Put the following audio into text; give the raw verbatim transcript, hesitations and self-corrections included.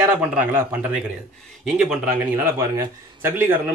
யாராவது பண்றாங்களா? பண்றதே கிடையாது. எங்க பண்றாங்க? நீங்க நல்லா பாருங்க. சக்கிலிக்காரன்.